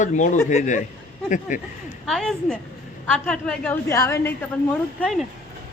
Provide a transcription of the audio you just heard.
જ મોડું થઈ જાય. થાય જ ને, 8-8 વાગ્યા સુધી આવે નહીં તો પણ મોડું જ થાય ને.